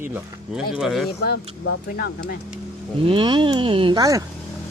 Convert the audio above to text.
อิ่มเหรอ ได้ นี่คือว่า ดีบ่บอกพี่น้องทำไม ได้.